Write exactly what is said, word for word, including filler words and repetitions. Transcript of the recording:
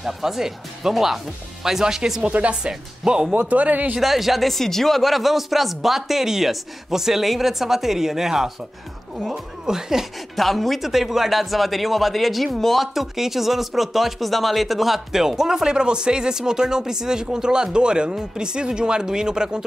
Dá pra fazer. Vamos lá, mas eu acho que esse motor dá certo. Bom, o motor a gente já decidiu, agora vamos pras baterias. Você lembra dessa bateria, né, Rafa? Tá há muito tempo guardada essa bateria, uma bateria de moto que a gente usou nos protótipos da maleta do ratão. Como eu falei pra vocês, esse motor não precisa de controladora, eu não preciso de um Arduino pra controlar.